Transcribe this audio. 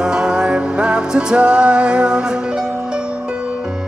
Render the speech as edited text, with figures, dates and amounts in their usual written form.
Time after time.